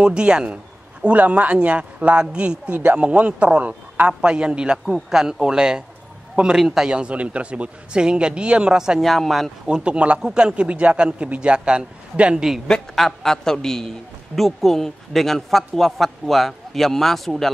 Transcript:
Kemudian ulamanya lagi tidak mengontrol apa yang dilakukan oleh pemerintah yang zalim tersebut, sehingga dia merasa nyaman untuk melakukan kebijakan-kebijakan dan di backup atau didukung dengan fatwa-fatwa yang masuk.